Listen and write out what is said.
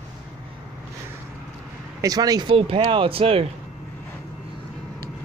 It's running full power too.